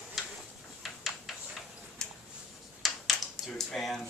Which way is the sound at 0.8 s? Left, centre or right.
Centre.